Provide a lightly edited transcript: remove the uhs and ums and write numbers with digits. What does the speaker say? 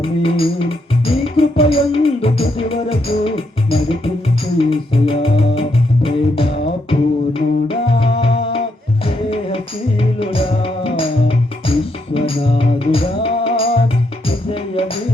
నీ కృపయందు తుది వరకు నడిపించు యేసయ్యా. ప్రేమ పూర్ణుడా, స్నేహశీలుడా, విశ్వనాథుడా, విజయ.